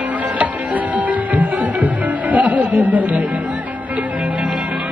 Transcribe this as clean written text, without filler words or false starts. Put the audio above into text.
सुंदर भाई।